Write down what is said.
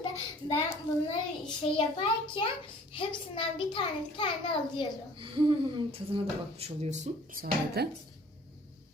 Ben bunları şey yaparken hepsinden bir tane bir tane alıyorum. Tadına da bakmış oluyorsun bu sayede.